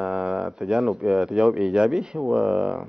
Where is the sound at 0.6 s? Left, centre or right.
Centre.